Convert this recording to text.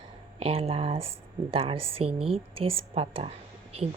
এলাচ, দারচিনি, তেজপাতা।